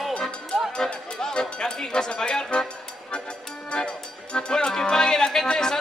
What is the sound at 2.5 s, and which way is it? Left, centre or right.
Music, left.